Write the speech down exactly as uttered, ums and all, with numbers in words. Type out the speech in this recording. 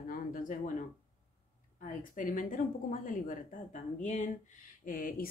¿No? Entonces, bueno, a experimentar un poco más la libertad también eh, y